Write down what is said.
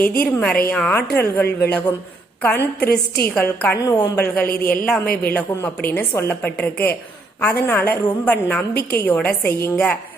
எதிர்மறை ஆற்றல்கள் விலகும், கண் திருஷ்டிகள், கண் ஓம்பல்கள் இது எல்லாமே விலகும் அப்படின்னு சொல்லப்பட்டிருக்கு. அதனால ரொம்ப நம்பிக்கையோட செய்யுங்க.